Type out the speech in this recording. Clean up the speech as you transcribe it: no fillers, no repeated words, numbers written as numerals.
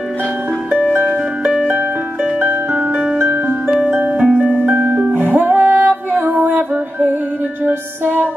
Have you ever hated yourself?